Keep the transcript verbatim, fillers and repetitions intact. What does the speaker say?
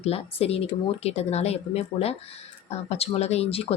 இல்லை. சரி, இன்றைக்கி மோர் கேட்டதுனால எப்போவுமே போல் பச்சை மிளகா, இஞ்சி.